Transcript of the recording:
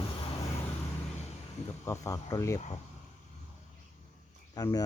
นี่ครับกาฝากต้นเลียบครับ ทางเหนือ